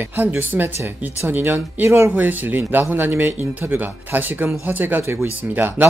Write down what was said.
한 뉴스 매체 2002년 1월호에 실린 나훈아님의 인터뷰가 다시금 화제가 되고 있습니다.